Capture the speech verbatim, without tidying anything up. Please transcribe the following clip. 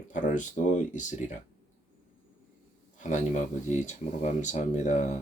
바랄 수도 있으리라. 하나님 아버지, 참으로 감사합니다.